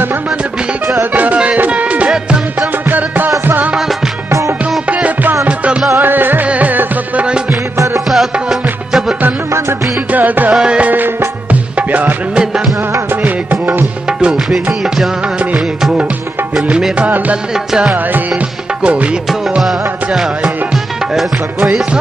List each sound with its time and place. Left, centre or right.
1.1 s music: right
5.7 s music: centre
5.9 s music: right
8.1 s music: centre
10.1 s music: right
10.5 s music: centre
11.9 s music: right
12.4 s music: centre
13.2 s music: right
15.5 s music: centre
18.8 s music: centre